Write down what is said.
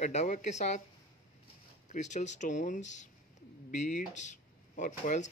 अड्डा वर्क के साथ crystal stones, beads और पर्ल्स।